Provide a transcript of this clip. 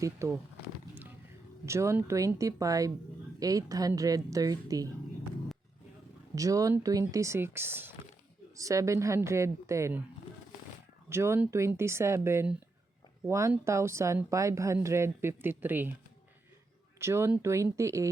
June 25, 830. June 26, 710. June 27, 1,553. June 28,